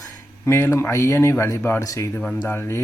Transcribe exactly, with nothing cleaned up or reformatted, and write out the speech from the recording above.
மேலும் ஐயனை வழிபாடு செய்து வந்தால்.